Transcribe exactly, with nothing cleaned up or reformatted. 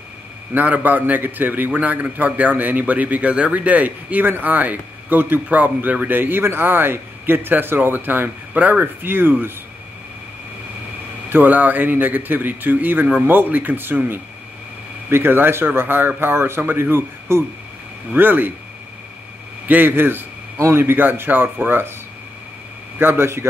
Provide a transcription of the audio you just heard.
Not about negativity. We're not gonna talk down to anybody because every day, even I go through problems every day. Even I get tested all the time. But I refuse to allow any negativity to even remotely consume me, because I serve a higher power, somebody who, who really gave his only begotten child for us. God bless you guys.